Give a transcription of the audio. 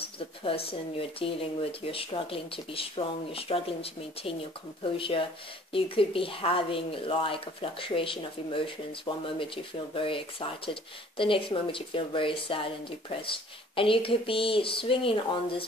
The person you're dealing with, you're struggling to be strong, you're struggling to maintain your composure. You could be having like a fluctuation of emotions. One moment you feel very excited, the next moment you feel very sad and depressed. And you could be swinging on this